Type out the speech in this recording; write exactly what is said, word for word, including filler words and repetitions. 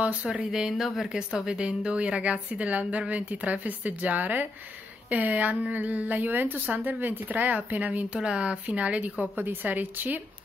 Sorridendo perché sto vedendo i ragazzi dell'Under ventitré festeggiare. Eh, la Juventus Under ventitré ha appena vinto la finale di Coppa di Serie C.